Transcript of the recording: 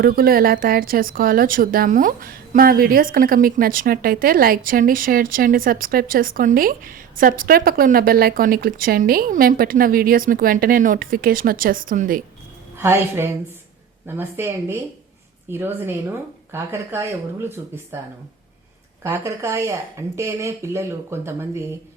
మురుగులు ఎలా తయారు చేసుకోవాలో చూద్దాము. మా వీడియోస్ కనుక మీకు నచ్చినట్టయితే లైక్ చేయండి, షేర్ చేయండి, సబ్స్క్రైబ్ చేసుకోండి. సబ్స్క్రైబ్ పక్కన ఉన్న బెల్ ఐకాన్ని క్లిక్ చేయండి. మేము పెట్టిన వీడియోస్ మీకు వెంటనే నోటిఫికేషన్ వచ్చేస్తుంది. హాయ్ ఫ్రెండ్స్, నమస్తే అండి. ఈరోజు నేను కాకరకాయ ఉరువులు చూపిస్తాను. కాకరకాయ అంటేనే పిల్లలు కొంతమంది.